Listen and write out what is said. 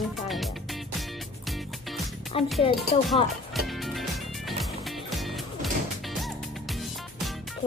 I'm scared, it's so hot.